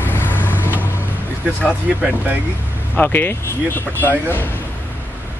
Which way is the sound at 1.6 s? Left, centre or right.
Left.